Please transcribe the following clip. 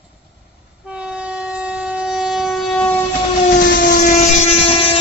(no speech)